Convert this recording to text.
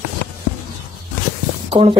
କ'ଣ?